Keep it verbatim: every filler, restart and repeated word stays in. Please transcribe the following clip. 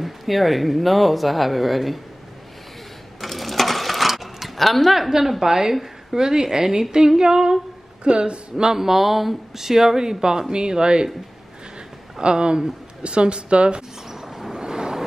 He already knows I have it ready. I'm not gonna buy really anything, y'all, because my mom, she already bought me like um some stuff.